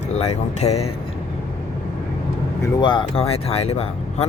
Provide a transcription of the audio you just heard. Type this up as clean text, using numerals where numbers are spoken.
ไหลของแท้ ไม่รู้ว่าเขาให้ถ่ายหรือเปล่าเขา